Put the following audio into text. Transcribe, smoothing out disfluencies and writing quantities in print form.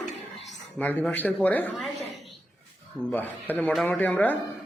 মাল্টিভার্সের পরে। বাহ, তাহলে মোটামুটি আমরা।